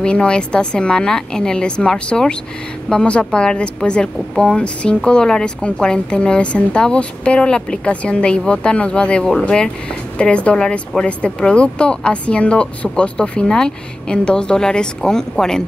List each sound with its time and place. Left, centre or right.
0.0 s speech: left
7.9 s speech: left; by 15.6 s centre